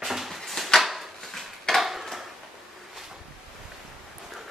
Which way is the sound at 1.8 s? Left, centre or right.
Centre.